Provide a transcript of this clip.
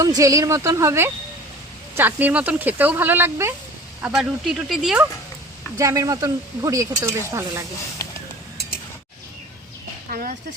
জেলির মতন হবে, চাটনির মতন খেতেও ভালো লাগবে, আবার রুটি টুটি দিয়েও জ্যামের মতন ভরিয়ে খেতেও বেশ ভালো লাগে। আনারসটা।